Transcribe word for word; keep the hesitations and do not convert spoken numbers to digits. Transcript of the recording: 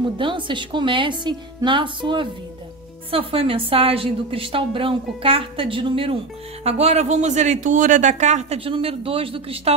Mudanças comecem na sua vida. Essa foi a mensagem do Cristal Branco, carta de número um. Agora vamos à leitura da carta de número dois do Cristal.